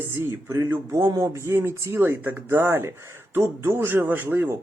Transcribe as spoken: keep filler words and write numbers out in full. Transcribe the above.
При любому об'ємі тіла і так далі. Тут дуже важливо.